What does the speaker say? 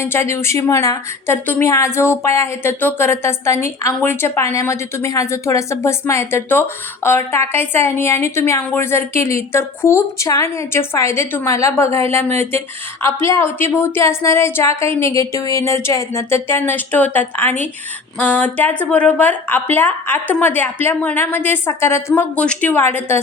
च्या दिवशी म्हणा, तर तुम्ही हा जो उपाय आहे तर तो करत असताना आंघोळीच्या पाण्यामध्ये तुम्ही हा जो थोडासा भस्म आहे तर तो टाकायचा आहे आणि तुम्ही आंघोळ जर केली तर खूप छान याचे फायदे तुम्हाला बघायला मिळतील. आपल्या अवतीभोवती असणाऱ्या ज्या काही निगेटिव्ह एनर्जी आहेत ना तर त्या नष्ट होतात आणि त्याचबरोबर आपल्या आतमध्ये आपल्या मनामध्ये सकारात्मक गोष्टी वाढत असतात.